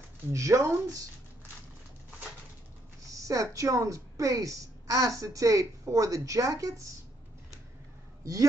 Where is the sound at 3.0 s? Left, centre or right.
Right.